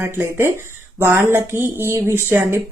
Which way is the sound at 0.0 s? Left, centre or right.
Right.